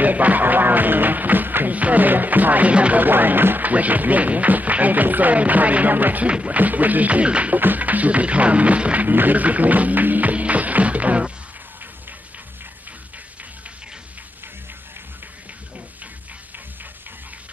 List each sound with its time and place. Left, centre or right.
0.0 s music: right
2.7 s music: right
3.0 s speech: right
6.2 s music: right
7.5 s music: right
9.1 s speech: right